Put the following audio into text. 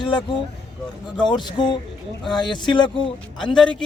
గౌడ్స్కు, ఎస్సీలకు అందరికీ.